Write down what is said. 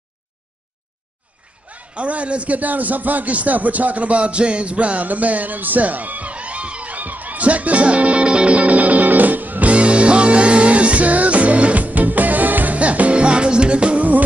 All right, let's get down to some funky stuff. We're talking about James Brown, the man himself. Check this out. Promises in the groove.